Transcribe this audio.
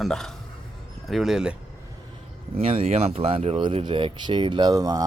കണ്ടാ അടിപൊളിയല്ലേ? ഇങ്ങനെ ഇരിക്കണം പ്ലാന്റുകൾ, ഒരു രക്ഷയില്ലാതെ.